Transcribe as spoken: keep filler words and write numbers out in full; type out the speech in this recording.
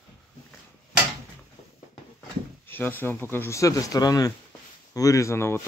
Сейчас я вам покажу. С этой стороны вырезано вот.